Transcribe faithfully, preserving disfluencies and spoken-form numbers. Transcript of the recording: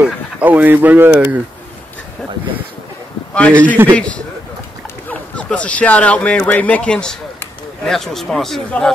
I wouldn't even bring her out here. All right, Street Beefs. Special shout out, man, Ray Mickens, natural sponsor.